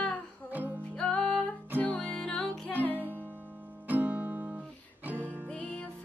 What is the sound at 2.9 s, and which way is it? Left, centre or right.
Music, right.